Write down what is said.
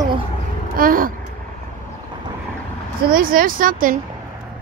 So at least there's something.